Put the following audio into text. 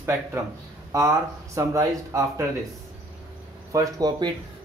Spectrum are summarized after this. First copy it.